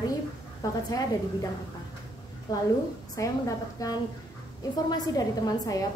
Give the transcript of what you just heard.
Bakat saya ada di bidang apa. Lalu saya mendapatkan informasi dari teman saya.